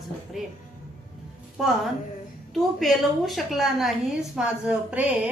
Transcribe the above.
प्रेम, पण तू पेलवू शकला नाहीस माझं प्रेम.